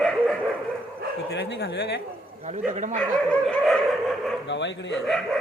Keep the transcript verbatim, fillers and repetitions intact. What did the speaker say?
कुत्र्यासनी घालूया काय? घालू, दगड मारतो. गावा इकडे यायचं.